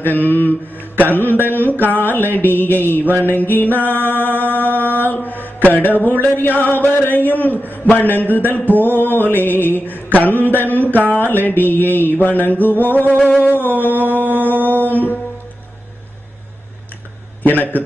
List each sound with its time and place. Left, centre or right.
0.0 s mantra: left
14.7 s music: left
17.4 s a man's voice: left